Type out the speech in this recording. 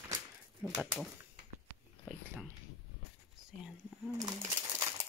Ano ba to? Wait lang. So, yan.